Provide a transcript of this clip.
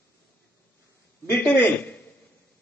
Between.